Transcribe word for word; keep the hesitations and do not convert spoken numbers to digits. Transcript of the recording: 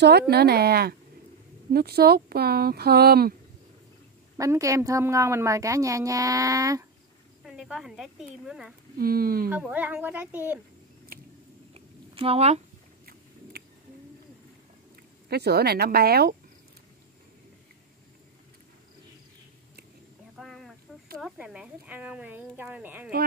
Sốt nữa nè. Nước sốt uh, thơm. Bánh kem thơm ngon, mình mời cả nhà nha. Anh đây có hình trái tim nữa nè. Ừ. Hôm bữa là không có trái tim. Ngon quá. Cái sữa này nó béo. Dạ con ăn mặt nước sốt này mẹ thích ăn không mẹ cho mẹ ăn nè.